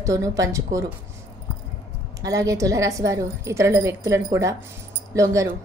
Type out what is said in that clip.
తోనూ పంచుకోరు. అలాగే తులారాశి వారు ఇతరుల వ్యక్తులను కూడా లొంగరు.